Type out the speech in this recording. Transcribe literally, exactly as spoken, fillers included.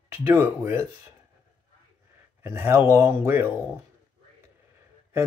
to do it with, and how long will. And